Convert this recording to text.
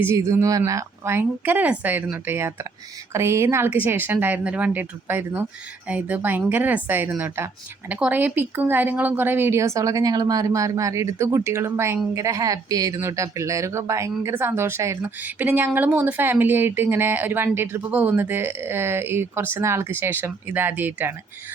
ചെയ്തു എന്ന് പറഞ്ഞാൽ ഭയങ്കര രസമായിരുന്നു കേട്ടോ യാത്ര. കുറേ നാൾക്ക് ശേഷം ഉണ്ടായിരുന്നൊരു വൺ ഡേ ട്രിപ്പായിരുന്നു ഇത്. ഭയങ്കര രസമായിരുന്നു കേട്ടോ. അങ്ങനെ കുറേ പിക്കും കാര്യങ്ങളും കുറേ വീഡിയോസുകളൊക്കെ ഞങ്ങൾ മാറി മാറി മാറി എടുത്ത് കുട്ടികളും ഭയങ്കര ഹാപ്പി ആയിരുന്നു കേട്ടോ. പിള്ളേരൊക്കെ ഭയങ്കര സന്തോഷമായിരുന്നു. പിന്നെ ഞങ്ങൾ മൂന്ന് ഫാമിലിയായിട്ട് ഇങ്ങനെ ഒരു one day trip പോകുന്നത് ഈ കുറച്ച് നാൾക്ക് ശേഷം ഇതാദ്യമായിട്ടാണ്.